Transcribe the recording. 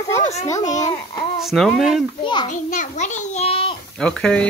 Found a snowman. Snowman? Yeah. I'm not ready yet. Okay.